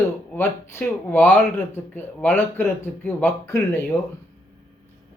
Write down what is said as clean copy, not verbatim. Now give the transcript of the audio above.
வச்சு வாழ்கிறதுக்கு வளர்க்குறதுக்கு வக்கு இல்லையோ.